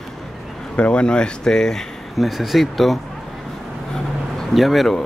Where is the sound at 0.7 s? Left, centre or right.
Left.